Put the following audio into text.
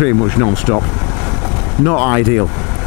Pretty much non-stop. Not ideal.